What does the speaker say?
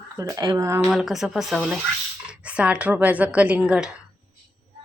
इकडं हे बघा, आम्हाला कसं फसवलंय. 60 रुपयाचं कलिंगड.